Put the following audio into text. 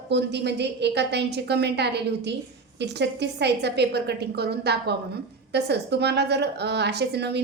कोणती म्हणजे एका ताईंची कमेंट आलेली होती की 36 साईजचा पेपर कटिंग करून दाखवा म्हणून. तसंच तुम्हाला जर असेच नवीन.